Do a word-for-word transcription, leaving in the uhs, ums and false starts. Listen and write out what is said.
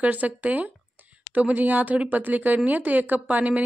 कर सकते हैं। तो मुझे यहाँ थोड़ी पतली करनी है, तो एक कप पानी मैंने।